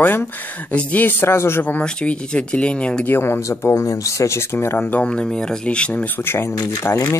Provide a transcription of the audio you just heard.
Здесь сразу же вы можете видеть отделение, где он заполнен всяческими рандомными, различными случайными деталями.